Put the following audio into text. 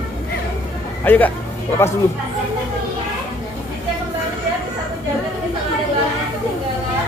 Ayo Kak, lepas dulu.